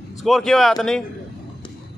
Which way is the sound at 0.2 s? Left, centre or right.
Centre.